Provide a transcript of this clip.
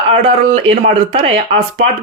Order ಏನ್ ಮಾಡಿರ್ತಾರೆ, ಆ ಸ್ಪಾಟ್.